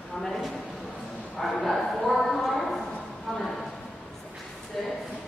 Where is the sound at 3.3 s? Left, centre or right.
Centre.